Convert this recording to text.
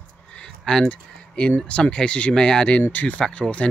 And in some cases you may add in two-factor